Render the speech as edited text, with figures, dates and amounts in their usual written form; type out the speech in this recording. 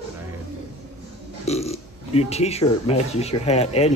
Your t-shirt matches your hat and